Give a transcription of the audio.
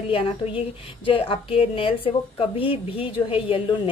लिया ना तो ये जो आपके नेल्स है वो कभी भी जो है येलो।